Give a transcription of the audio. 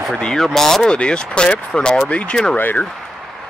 For the year model, it is prepped for an RV generator.